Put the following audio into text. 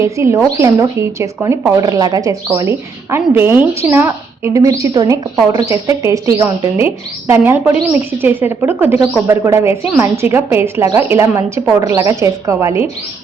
వేసి లో ఫ్లేమ్లో హీట్ చేసుకొని పౌడర్ లాగా చేసుకోవాలి. అండ్ వేయించిన ఎండుమిర్చితోనే పౌడర్ చేస్తే టేస్టీగా ఉంటుంది. ధనియాల పొడిని మిక్సీ చేసేటప్పుడు కొద్దిగా కొబ్బరి కూడా వేసి మంచిగా పేస్ట్ లాగా ఇలా మంచి పౌడర్ లాగా చేసుకోవాలి.